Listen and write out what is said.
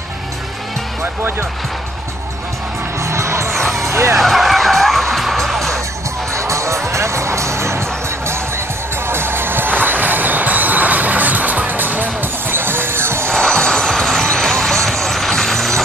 Давай, Бодю. Є. Молодець.